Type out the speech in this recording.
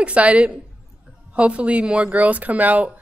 Excited. Hopefully more girls come out.